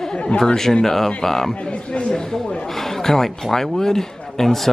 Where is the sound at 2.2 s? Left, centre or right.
Centre.